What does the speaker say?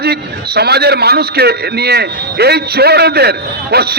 সমাজের মানুষকে নিয়ে এই চোরদের।